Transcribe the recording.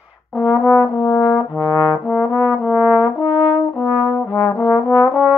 (no speech)